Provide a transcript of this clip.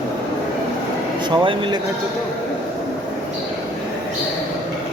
সবাই মিলে খাইতো তো?